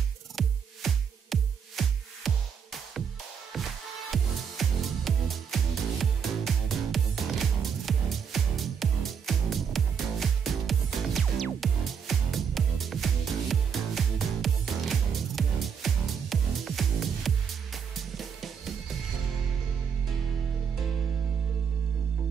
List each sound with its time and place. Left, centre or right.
0.4 s music: centre